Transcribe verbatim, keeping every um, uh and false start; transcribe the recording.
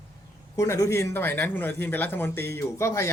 คุณอนุทินสมัยนั้นคุณอนุทินเป็นรัฐมนตรีอยู่ก็พยายาม